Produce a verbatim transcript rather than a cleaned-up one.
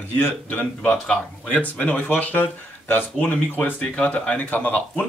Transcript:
Hier drin übertragen. Und jetzt, wenn ihr euch vorstellt, dass ohne Micro S D-Karte eine Kamera